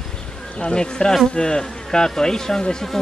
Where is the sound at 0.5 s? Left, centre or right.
Left.